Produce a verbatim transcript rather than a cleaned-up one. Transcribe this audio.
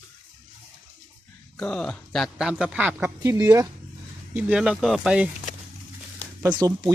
ก็จากตามสภาพครับที่เหลือ ที่เหลือเราก็ไป ผสมปุ๋ย